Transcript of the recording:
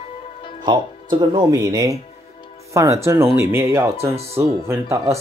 好，这个糯米呢，放了蒸笼里面要蒸15分到20。